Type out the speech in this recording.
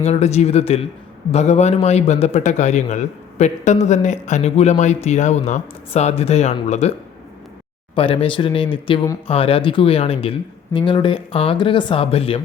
നിങ്ങളുടെ ജീവിതത്തിൽ ഭഗവാനുമായി ബന്ധപ്പെട്ട കാര്യങ്ങൾ പെട്ടെന്ന് തന്നെ അനുകൂലമായി തീരാവുന്ന സാധ്യതയാണുള്ളത്. പരമേശ്വരനെ നിത്യവും ആരാധിക്കുകയാണെങ്കിൽ നിങ്ങളുടെ ആഗ്രഹ സാഫല്യം.